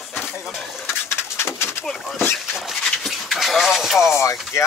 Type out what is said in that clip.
Oh my God.